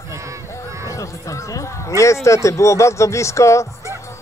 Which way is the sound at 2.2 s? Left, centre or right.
Left.